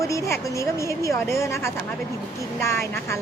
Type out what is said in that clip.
dtac ตรงนี้ก็มีให้ pre-order นะคะ สามารถไป pre-booking ได้นะคะ